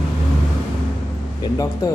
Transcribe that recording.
เป็นด็อกเตอร์